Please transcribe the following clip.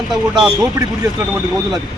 కూడా దోపిడీ గురి చేస్తున్నటువంటి రోజులు అది.